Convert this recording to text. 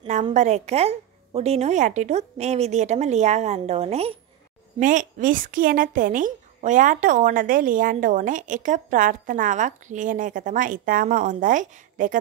Number එක උඩිනුයි යටිනුත් මේ විදියටම ලියා ගන්න ඕනේ. මේ විශ් කියන තැනින් ඔයාට ඕන දේ ලියන්න ඕනේ. එක ප්‍රාර්ථනාවක් ලියන එක තමයි ඉතාම හොඳයි. දෙක.